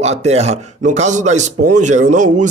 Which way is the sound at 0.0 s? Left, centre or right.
Right.